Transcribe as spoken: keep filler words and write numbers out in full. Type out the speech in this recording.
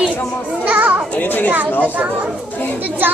No. Anything it smells like. The